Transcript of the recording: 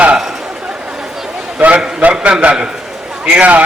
ದೊರಕಂತಾಗುತ್ತೆ. ಈಗ.